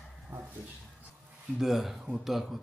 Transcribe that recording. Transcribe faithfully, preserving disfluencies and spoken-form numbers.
Отлично. Да, вот так вот.